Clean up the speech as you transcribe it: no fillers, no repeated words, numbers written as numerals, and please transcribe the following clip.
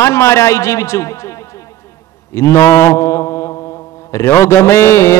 മഹാന്മാരായി ജീവിച്ചു. ഇന്നോ രോഗമേ.